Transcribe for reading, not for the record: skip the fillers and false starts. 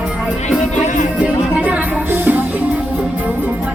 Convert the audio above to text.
ไป ถึงคณะกูก็เอ็นดูอยู่บ่